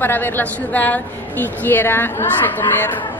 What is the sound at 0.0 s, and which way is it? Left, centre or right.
A woman's voice, left.